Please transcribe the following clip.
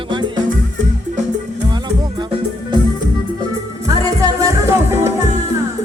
จังหวะนี้ครับ จังหวะลำวงครับ อาเรียนเชิญวัยรุ่น60ค่ะ